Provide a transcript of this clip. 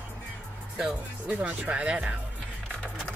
So we're going to try that out.